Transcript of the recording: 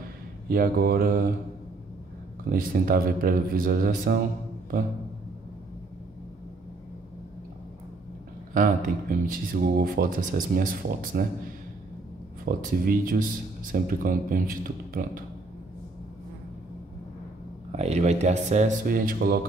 E agora, quando a gente tentar ver pré-visualização, opa. Ah, tem que permitir se o Google Fotos acesse minhas fotos, né? Fotos e vídeos, sempre quando permitir tudo, pronto. Aí ele vai ter acesso e a gente coloca.